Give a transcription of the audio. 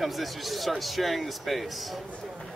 Comes this, you just start sharing the space.